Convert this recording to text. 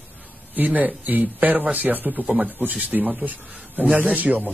Είναι η υπέρβαση αυτού του κομματικού συστήματος. Μια λύση όμως.